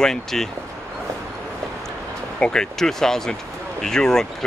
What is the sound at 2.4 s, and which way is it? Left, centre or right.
Speech, centre.